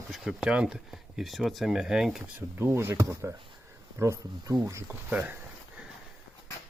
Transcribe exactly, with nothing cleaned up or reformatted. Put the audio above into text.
Обтягнуте, і все це м'ягеньке, все дуже круте. Просто дуже круте.